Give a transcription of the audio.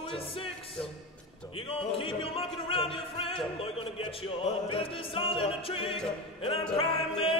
Is six. You're gonna keep your mucking around your friend, or you're gonna get your business all in a trick. And I'm crying.